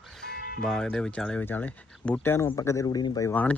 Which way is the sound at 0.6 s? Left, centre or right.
Centre.